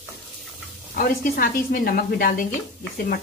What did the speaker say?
और इसके साथ ही इसमें नमक भी डाल देंगे, जिससे मटर।